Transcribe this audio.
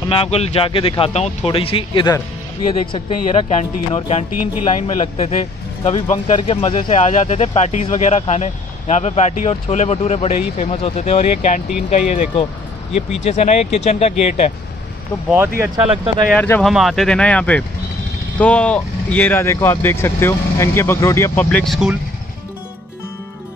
मैं आपको जाके दिखाता हूँ थोड़ी सी इधर। ये देख सकते हैं ये रहा कैंटीन, और कैंटीन की लाइन में लगते थे, कभी बंक करके मज़े से आ जाते थे पैटीज़ वगैरह खाने। यहाँ पे पैटी और छोले भटूरे बड़े ही फेमस होते थे। और ये कैंटीन का ये देखो, ये पीछे से ना ये किचन का गेट है, तो बहुत ही अच्छा लगता था यार जब हम आते थे ना यहाँ पे। तो ये रहा देखो, आप देख सकते हो NK Bagrodia public school.